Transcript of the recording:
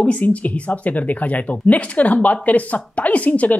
24 inch के हिसाब से अगर देखा जाए तो। नेक्स्ट अगर हम बात करें 27 इंच अगर